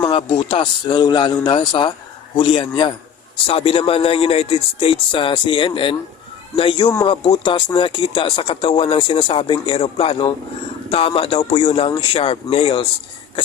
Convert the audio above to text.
Mga butas, lalo-lalo na sa hulihan niya. Sabi naman ng United States sa CNN na yung mga butas na nakita sa katawan ng sinasabing eroplano, tama daw po yun ng sharp nails.